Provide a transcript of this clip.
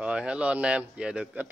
Rồi hello anh em, về được ít.